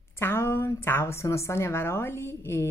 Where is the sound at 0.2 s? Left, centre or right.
Left.